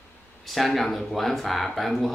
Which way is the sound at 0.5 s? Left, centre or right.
Centre.